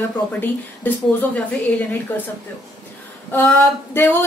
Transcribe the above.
Property dispose of या फिर alienate कर सकते हो। देखो।